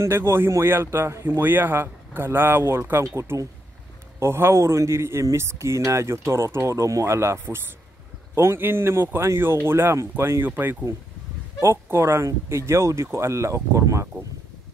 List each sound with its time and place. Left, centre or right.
0.0 s speech: right
10.5 s speech: right
11.6 s speech: right